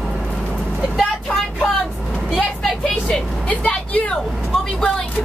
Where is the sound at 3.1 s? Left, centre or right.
Centre.